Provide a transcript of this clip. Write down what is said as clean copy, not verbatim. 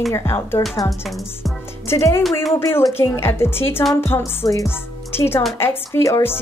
Your outdoor fountains. Today we will be looking at the Teton pump sleeves, Teton XPRC